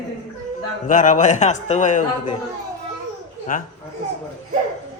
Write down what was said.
घराबाहेर असतं वय ते. हा.